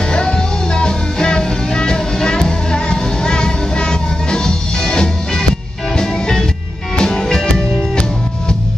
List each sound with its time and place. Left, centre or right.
0.1 s music: centre